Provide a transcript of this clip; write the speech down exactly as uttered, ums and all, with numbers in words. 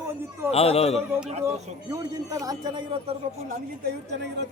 ಒಂದಿತ್ತು. ಹೌದು, ಹೌದು. ಹೋಗುದು, ಇವ್ರಿಗಿಂತ ನಾನ್ ಚೆನ್ನಾಗಿರೋ ತರ್ಬೇಕು, ನನ್ಗಿಂತ ಇವ್ರು ಚೆನ್ನಾಗಿರೋ.